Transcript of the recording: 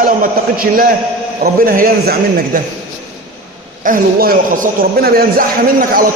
وما اتقيتش الله ربنا هينزع منك ده. أهل الله وخاصته ربنا بينزعها منك على.